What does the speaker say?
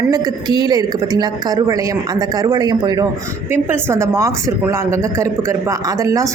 கண்ணுக்கு கீழே இருக்குது பார்த்தீங்களா கருவளையம், அந்த கருவளையம் போயிடும். பிம்பிள்ஸ் வந்த மார்க்ஸ் இருக்கும்ல அங்கங்கே கருப்பு கருப்பாக, அதெல்லாம்.